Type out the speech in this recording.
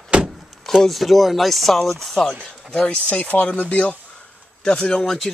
Close the door, a nice solid thud. Very safe automobile. Definitely don't want you